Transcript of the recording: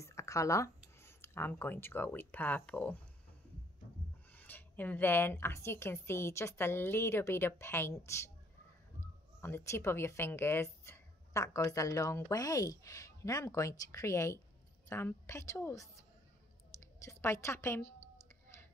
A color. I'm going to go with purple. And then, as you can see, just a little bit of paint on the tip of your fingers. That goes a long way. And I'm going to create some petals just by tapping.